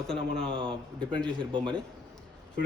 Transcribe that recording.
మన డిపెండ్ చేసారు బొమ్మని.